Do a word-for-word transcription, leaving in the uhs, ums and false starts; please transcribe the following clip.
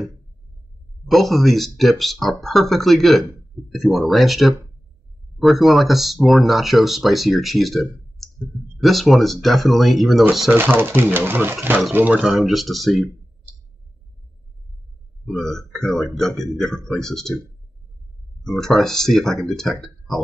Both of these dips are perfectly good if you want a ranch dip or if you want like a more nacho, spicier cheese dip. This one is definitely, even though it says jalapeno, I'm gonna try this one more time just to see. I'm gonna kinda like dunk it in different places too. I'm gonna try to see if I can detect jalapeno.